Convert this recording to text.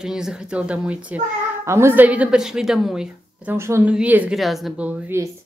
Не захотел домой идти. А мы с Давидом пришли домой, потому что он весь грязный был, весь.